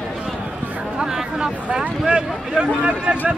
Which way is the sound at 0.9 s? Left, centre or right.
Centre.